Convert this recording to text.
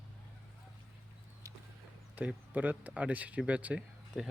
तर हे परत 250ची बॅच आहे. तर.